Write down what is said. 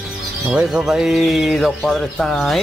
¿No ves? Esos de ahí, los padres están ahí.